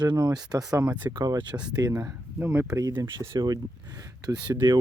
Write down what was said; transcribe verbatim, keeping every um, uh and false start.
Ось та сама цікава частина. Ну, ми приїдемо ще сьогодні тут сюди.